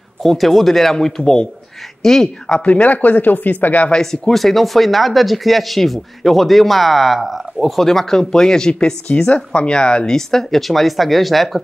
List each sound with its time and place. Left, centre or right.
0.3 s speech: centre
2.6 s speech: left
3.9 s speech: centre
9.0 s speech: left; by 11.6 s centre